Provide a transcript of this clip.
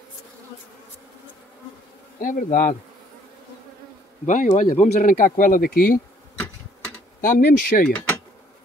É verdade. Bem, olha, vamos arrancar com ela daqui. Está mesmo cheia.